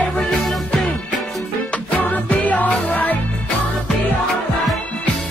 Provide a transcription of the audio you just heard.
Every little thing gonna be alright. Gonna be alright.